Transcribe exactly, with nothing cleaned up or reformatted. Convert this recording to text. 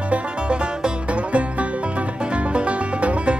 (no speech)